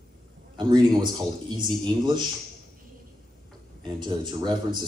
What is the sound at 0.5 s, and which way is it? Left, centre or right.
A man's voice, centre.